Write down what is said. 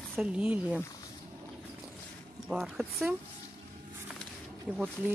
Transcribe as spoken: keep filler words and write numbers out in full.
Лилии бархатцы. И вот лилии.